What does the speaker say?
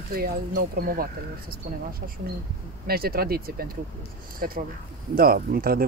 Al nou promovatelor, să spunem așa, și un meci de tradiție pentru Petrolul. Da, într-adevăr.